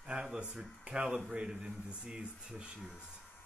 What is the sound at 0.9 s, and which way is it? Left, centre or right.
A man's voice, right.